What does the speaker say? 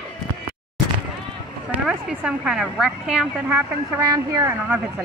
So there must be some kind of rec camp that happens around here. I don't know if it's a